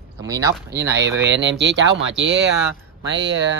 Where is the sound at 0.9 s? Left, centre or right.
Right.